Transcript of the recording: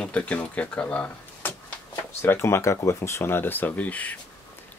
Pergunta que não quer calar. Será que o macaco vai funcionar dessa vez?